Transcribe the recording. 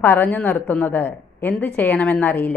പറഞ്ഞു നിർത്തുന്നത്. എന്തു ചെയ്യണമെന്നറിയില്ല.